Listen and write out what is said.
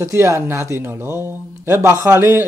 သ့ၪယၫနၪသ့ၪနီၪလီၫ. လၧဘၪဃၭလၧ